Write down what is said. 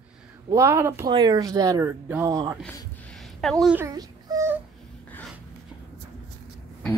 A lot of players that are gone. And losers.